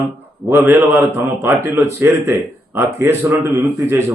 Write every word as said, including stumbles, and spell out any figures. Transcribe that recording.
ఒకవేళ వారు తమ పార్టీలో చేరితే ఆ కేసుల నుండి విముక్తి చేసి.